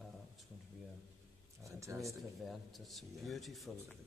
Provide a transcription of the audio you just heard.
It's going to be a great event. It's a beautiful.